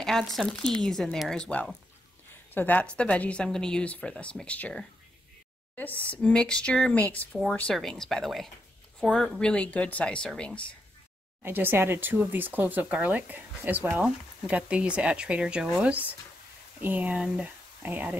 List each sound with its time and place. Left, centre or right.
0.0 s speech: centre
1.5 s speech: centre
6.2 s speech: centre
9.4 s speech: centre
11.4 s a woman's voice: right